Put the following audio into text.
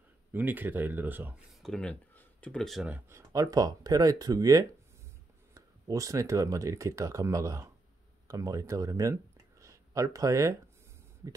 6니켈이다 예를 들어서. 그러면 duplex잖아요. 알파 페라이트 위에 austenite가 먼저 이렇게 있다. 감마가 있다 그러면 알파에 밑에.